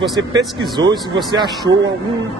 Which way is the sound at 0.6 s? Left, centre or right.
Centre.